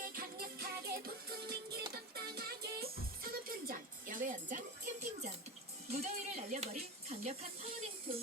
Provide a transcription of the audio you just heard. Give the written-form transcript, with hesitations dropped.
강력하게 폭풍 냉기를 빵빵하게. 산업 현장, 야외 현장, 캠핑장. 무더위를 날려버릴 강력한 파워냉풍.